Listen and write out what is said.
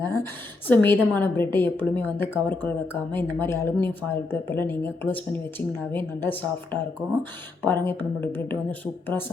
So மீதமான ப்ரெட்டை எப்பொழுதுமே வந்து கவருக்குள்ளே வைக்காமல் இந்த மாதிரி அலுமினியம் ஃபாயில் பேப்பரில் நீங்கள் க்ளோஸ் பண்ணி வச்சிங்கனாவே நல்லா சாஃப்டாக இருக்கும். பாருங்கள், இப்போ நம்மளோட ப்ரெட்டு வந்து சூப்பராக.